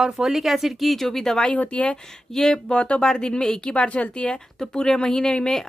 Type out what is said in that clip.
और folic acid की जो भी दवाई होती है ये बहुतों बार दिन में एक ही बार चलती है, तो पूरे महीने में।